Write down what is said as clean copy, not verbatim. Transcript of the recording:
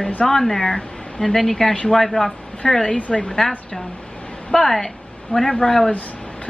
Is on there, and then you can actually wipe it off fairly easily with acetone. But whenever I was